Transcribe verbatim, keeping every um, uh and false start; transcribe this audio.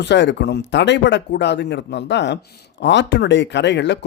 இருக்கணும், தடைபடக்கூடாதுங்கிறதுனால தான் ஆற்றினுடைய கரைகளில்.